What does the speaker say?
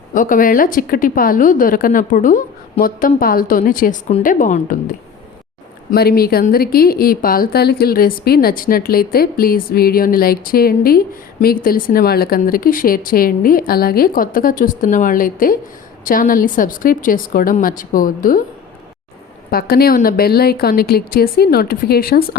ఒకవేళ చిక్కటి పాలు దొరకనప్పుడు మొత్తం పాలతోనే చేసుకుంటే బాగుంటుంది. మరి మీకందరికీ ఈ పాల తాలికల రెసిపీ నచ్చినట్లయితే ప్లీజ్ వీడియోని లైక్ చేయండి, మీకు తెలిసిన వాళ్ళకందరికీ షేర్ చేయండి. అలాగే కొత్తగా చూస్తున్న వాళ్ళైతే ఛానల్ని సబ్స్క్రైబ్ చేసుకోవడం మర్చిపోవద్దు. పక్కనే ఉన్న బెల్ ఐకాన్ని క్లిక్ చేసి నోటిఫికేషన్స్.